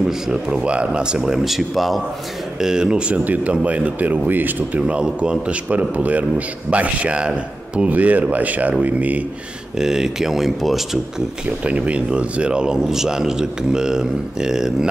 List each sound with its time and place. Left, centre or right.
0.0 s a man's voice: centre
2.6 s a man's voice: centre; by 4.8 s right
4.8 s speech: right
7.9 s speech: right
9.8 s a man's voice: centre
11.6 s a man's voice: right